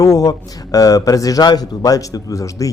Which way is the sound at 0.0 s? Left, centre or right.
Left.